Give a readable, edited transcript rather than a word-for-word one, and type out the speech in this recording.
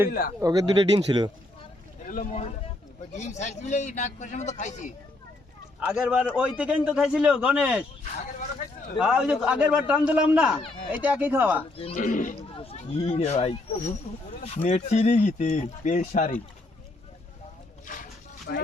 ওকে দুটো ডিম ছিল। ডিম সাইজ দিলে নাক খসের মতো খাইছি। আগের বার ওই থেকেই তো খাইছিল গণেশ। হ্যাঁ, ওই যে আগের বার টান দিলাম না, এইটা একই খাওয়া। কি রে ভাই, নেট ছিঁড়ে গেছে পেশারি।